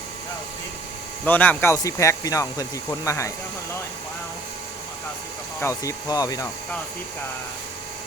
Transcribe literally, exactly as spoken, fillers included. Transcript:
เก้าสิบ รอน้ำเก้าสิบแพ็คพี่น้องเพิ่นสิค้นมาให้ เก้าคนร้อยบ่เอาเอามาเก้าสิบก็พอ เก้าสิบพ่อพี่น้อง เก้าสิบกับ